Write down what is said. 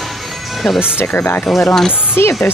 Peel the sticker back a little and see if there's